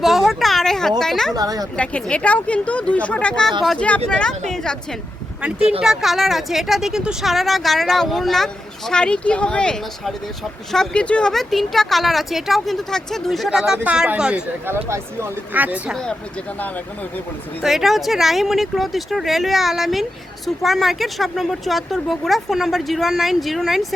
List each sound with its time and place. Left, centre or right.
0.0 s a sound: centre
1.4 s speech: right
1.7 s speech: centre
5.4 s speech: centre
14.7 s speech: right
15.5 s speech: centre
17.6 s speech: centre